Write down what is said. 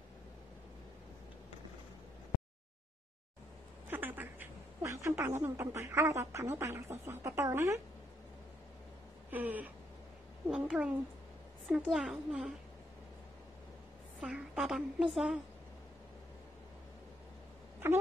ทาตาต่อค่ะหลายขั้นตอนนิดนึงตรงตาเพราะเราจะทำให้ตาเราสวยๆโตๆนะคะ เน้นโทน smoky eye นะคะ สาวตาดำไม่ใช่ ทำให้